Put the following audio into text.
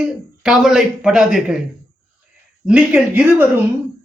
கவலைப்படாதீர்கள். நீங்கள் இருவரும்.